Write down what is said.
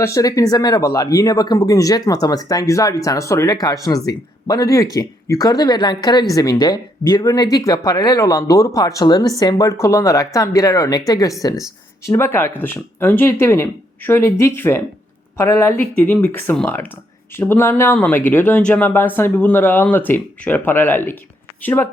Arkadaşlar hepinize merhabalar. Yine bakın bugün Jet Matematik'ten güzel bir tane soruyla karşınızdayım. Bana diyor ki yukarıda verilen kareli zeminde birbirine dik ve paralel olan doğru parçalarını sembol kullanaraktan birer örnekte gösteriniz. Şimdi bak arkadaşım, öncelikle benim şöyle dik ve paralellik dediğim bir kısım vardı. Şimdi bunlar ne anlama geliyordu? Önce hemen ben sana bir bunları anlatayım. Şöyle paralellik. Şimdi bak.